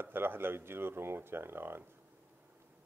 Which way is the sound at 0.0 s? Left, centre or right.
Right.